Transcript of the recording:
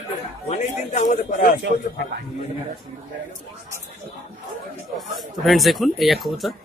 তো ফ্রেন্ডস দেখুন এই এক কবুতর।